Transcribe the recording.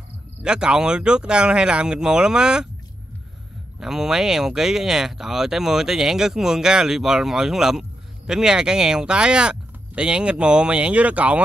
Đất còn hồi trước tao hay làm nghịch mùa lắm á. 50 mấy ngàn một ký cả nhà. Trời ơi, tới mưa tới nhãn rớt xuống mương cái bò mồi xuống lụm. Tính ra cả ngàn một tái á. Tại nhãn nghịch mùa mà nhãn dưới đất cồn.